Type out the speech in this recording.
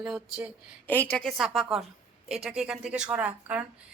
হচ্ছে এইটাকে সাফা কর, এটাকে এখান থেকে সরা, কারণ।